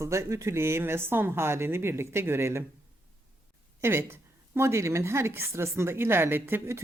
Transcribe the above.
Da ütüleyeyim ve son halini birlikte görelim. Evet, modelimin her iki sırasında ilerletip.